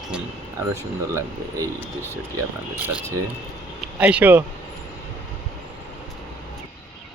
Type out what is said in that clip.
আরও সুন্দর লাগবে এই দৃশ্যটি আপনাদের কাছে। আইসো।